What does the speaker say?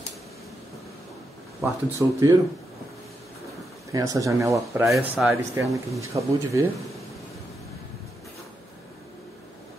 Quarto de solteiro. Tem essa janela para essa área externa que a gente acabou de ver.